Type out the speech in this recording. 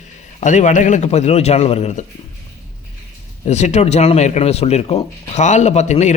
அதே வடகிழக்கு பகுதியில் ஒரு ஜன்னல் வருகிறது. இது சிட் அவுட் ஜன்னல் நம்ம ஏற்கனவே சொல்லியிருக்கோம். ஹாலில் பார்த்தீங்கன்னா.